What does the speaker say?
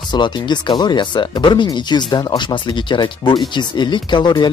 Mahsulotingiz kaloriyasi 1200 dan oshmasligi kerak. Bu 250 kaloriyali.